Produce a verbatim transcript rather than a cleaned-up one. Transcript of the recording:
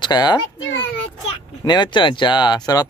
నేను వచ్చా వచ్చా సరే.